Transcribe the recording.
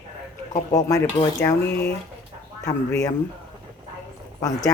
ก็ปอกมาเรียบร้อยเจ้านี่ ทำเหรียม บางเจ้า